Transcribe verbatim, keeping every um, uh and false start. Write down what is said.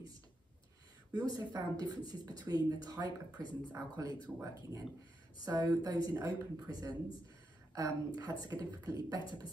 We also found differences between the type of prisons our colleagues were working in. So those in open prisons um, had significantly better